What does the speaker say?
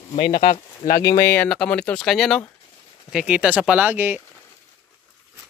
Laging may nakamonitor sa kanya, no? Nakikita sa palagi.